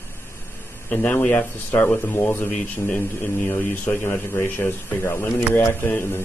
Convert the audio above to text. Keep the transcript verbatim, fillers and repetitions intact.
And then we have to start with the moles of each and, and, and you know, use stoichiometric ratios to figure out limiting reactant and then